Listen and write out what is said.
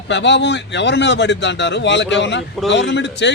ప్రభావం ఎవరి మీద పడిద్ది అంటారు? వాళ్ళకి ఏమన్నా గవర్నమెంట్?